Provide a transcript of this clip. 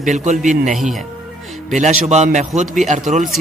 बिल्कुल भी नहीं है। बिलाशुबा मैं खुद भी अर्तुगरुल।